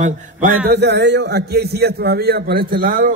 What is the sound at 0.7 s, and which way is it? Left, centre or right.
A man's voice, right.